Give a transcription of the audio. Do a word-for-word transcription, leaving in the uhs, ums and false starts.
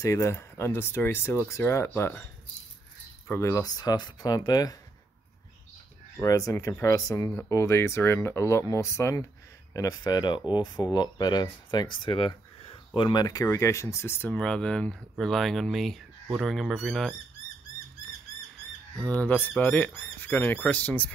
See, the understory still looks alright, but probably lost half the plant there. Whereas in comparison, all these are in a lot more sun and have fared an awful lot better thanks to the automatic irrigation system rather than relying on me watering them every night. Uh, that's about it. If you've got any questions,